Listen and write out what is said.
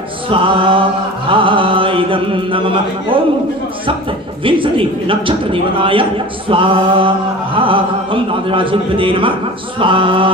स्वाहा इदं नमः। ओम सप्तविंशति नक्षत्र देवताय स्वाहा। ओम द्वादशाधिपते नमः स्वाहा।